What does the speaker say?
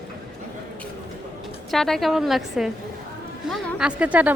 চাটা কেমন লাগছে আজকে? চাটা।